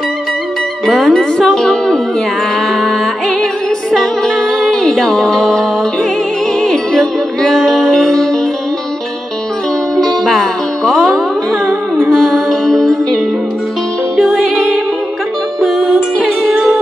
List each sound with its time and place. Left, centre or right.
0.8 s speech: centre
2.7 s music: centre
9.9 s music: centre